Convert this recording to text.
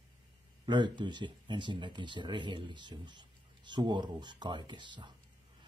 Löytyisi ensinnäkin se rehellisyys, suoruus kaikessa.